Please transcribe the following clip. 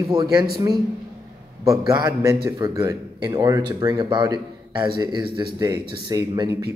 Evil against me, but God meant it for good, in order to bring about it as it is this day, to save many people.